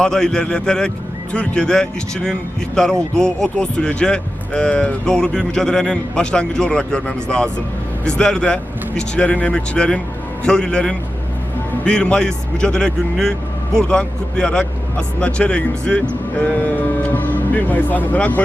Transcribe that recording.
Da ilerleterek Türkiye'de işçinin iktidar olduğu o sürece doğru bir mücadelenin başlangıcı olarak görmemiz lazım. Bizler de işçilerin, emekçilerin, köylülerin 1 Mayıs mücadele gününü buradan kutlayarak aslında çelengimizi 1 Mayıs anıtına koyuyoruz.